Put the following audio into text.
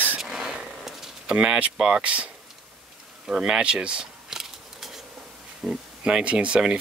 A matchbox, or matches, from 1975.